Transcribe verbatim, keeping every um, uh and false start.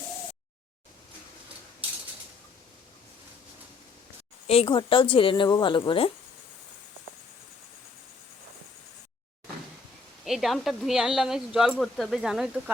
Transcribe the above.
এই ঘরটাও ঝেড়ে নেব ভালো করে। এই ড্রামটা ধুয়ে আনলাম, একটু জল ভরতে হবে, জানোই তো।